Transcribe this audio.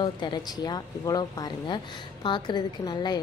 திரட்சியாக இவ்வளோ பாருங்கள், பார்க்குறதுக்கு நல்லா.